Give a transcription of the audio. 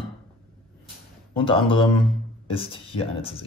Unter anderem ist hier eine zu sehen.